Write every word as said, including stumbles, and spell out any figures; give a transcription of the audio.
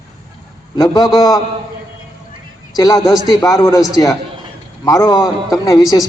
લગભગ છેલ્લા દસથી બાર વર્ષ થયા. મારો તમને વિશેષ.